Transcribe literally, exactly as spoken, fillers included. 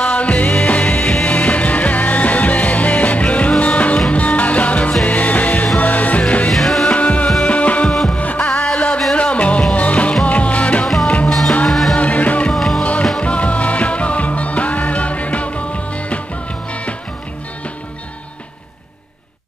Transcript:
On me, and you made me blue. I gotta say these words to you. I love you no more, no more, no more. I love you no more, no more, no more. I love you no more, no more.